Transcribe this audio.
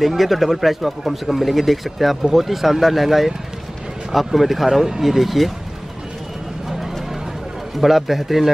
लेंगे तो double price में आपको कम से कम मिलेंगे। देख सकते हैं आप, बहुत ही शानदार लहंगा है, आपको मैं दिखा रहा हूँ। ये देखिए, बड़ा बेहतरीन।